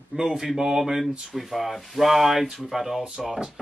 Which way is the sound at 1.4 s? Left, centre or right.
Centre.